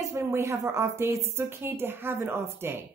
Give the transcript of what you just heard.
When we have our off days, it's okay to have an off day.